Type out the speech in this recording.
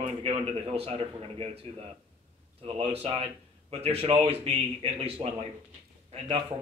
Going to go into the hillside or if we're going to go to the low side. But there should always be at least one lane, enough for